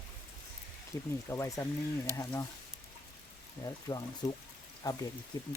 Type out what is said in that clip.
คลิปนี้ก็ไว้ซ้ำนี้นะครับเนาะ เดี๋ยวช่วงศุกร์อัปเดตอีกคลิป